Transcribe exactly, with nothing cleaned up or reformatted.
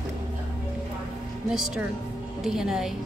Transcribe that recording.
Mister D N A.